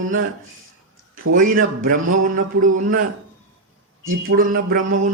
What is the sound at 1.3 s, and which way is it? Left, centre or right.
Speech, right.